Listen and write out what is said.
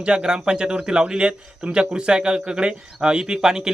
तुमच्या ग्रामपंचायतीवरती लावलेली आहेत, तुमच्या कृषी सहाय्यकाकडे ई पीक पाणी केली.